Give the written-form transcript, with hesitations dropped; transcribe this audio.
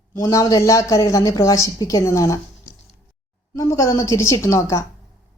മൂന്നാമത് എല്ലാ കാര്യങ്ങളും നന്ദി പ്രകാശിപ്പിക്കുക എന്നതാണ്. നമുക്കതൊന്ന് തിരിച്ചിട്ട് നോക്കാം.